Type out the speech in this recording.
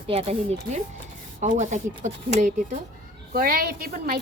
ते आता हे लिक्विड पाहू आता कितपत फुलं येते. तर कळ्या येते पण माहीत.